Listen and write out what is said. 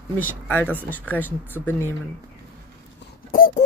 Mich altersentsprechend zu benehmen.